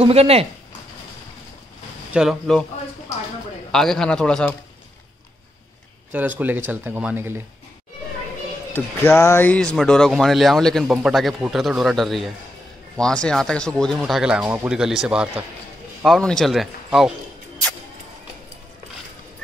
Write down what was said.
घूमी करने। चलो लो आगे खाना थोड़ा सा। चलो इसको लेके चलते हैं घुमाने के लिए। तो गाइस मैं डोरा घुमाने ले आऊँ, लेकिन बम पटाखे फूट रहे तो डोरा डर रही है। वहाँ से यहाँ तक इसको गोदी में उठा के लाया हूँ मैं पूरी गली से बाहर तक। आओ नहीं चल रहे हैं, आओ।